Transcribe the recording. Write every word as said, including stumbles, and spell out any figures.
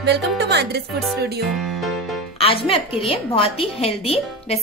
Welcome to Madhuri's food studio. आज मैं आपके लिए बहुत ही हेल्दी।